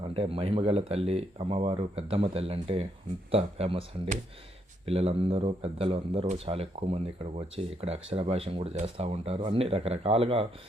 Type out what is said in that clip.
అంటే మహిమగల తల్లి అమ్మవారు పెద్దమ్మ తల్లి అంటే అంత ఫేమస్ అండి. పిల్లలందరూ పెద్దలు అందరూ చాలా ఎక్కువ మంది ఇక్కడికి వచ్చి ఇక్కడ అక్షరాభ్యాసం కూడా చేస్తూ ఉంటారు. అన్ని రకరకాలుగా.